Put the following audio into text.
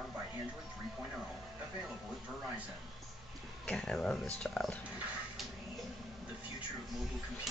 By Android 3.0, available at Verizon. God, I love this child. The future of mobile computing.